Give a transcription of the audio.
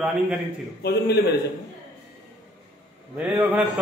Running গাড়ি ছিল। কজন মিলে মেরেছে? মেরে ওখানে।